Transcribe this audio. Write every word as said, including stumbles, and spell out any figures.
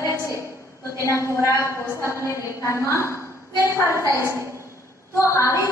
છે તો તેના ખોરાક, પોશાક અને રહેઠાણમાં ફેરફાર થાય છે. તો આવી.